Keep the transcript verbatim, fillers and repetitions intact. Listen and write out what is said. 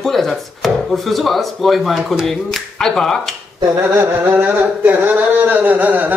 Polersatz. Und für sowas brauche ich meinen Kollegen Alpa.